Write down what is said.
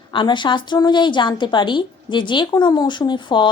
আমরা শাস্ত্র অনুযায়ী জানতে পারি যে যে কোনো মৌসুমি ফল।